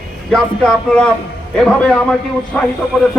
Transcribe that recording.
যে আজকে আপনারা এভাবে আমাকে উৎসাহিত করেছেন।